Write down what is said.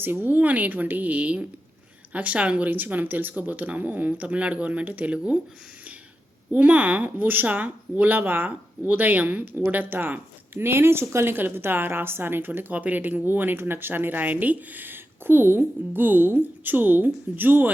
ఊ అనేటువంటి అక్షరం గురించి మనం తెలుసుకోబోతున్నాము. తమిళనాడు గవర్నమెంట్ తెలుగు. ఉమా, ఉష, ఉలవ, ఉదయం, ఉడత. నేనే చుక్కల్ని కలుపుతా రాస్తా అనేటువంటి కాపీ రైటింగ్ ఊ అనేటువంటి అక్షరాన్ని రాయండి. కు, గు, చు, జు.